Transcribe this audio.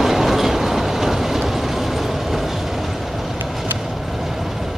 (no speech)